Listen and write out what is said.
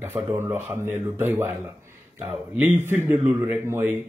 Dafa doon loo xam ne lu doy waar la. Waaw, liy firnde loolu rek mooy.